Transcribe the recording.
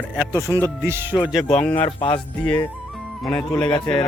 এত সুন্দর দৃশ্য যে গঙ্গার পাশ দিয়ে মানে চলে গেছে।